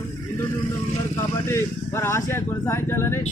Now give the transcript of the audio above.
ముందు ఉన్నారు కాబట్టి వారి ఆశయాన్ని కొనసాగించాలని.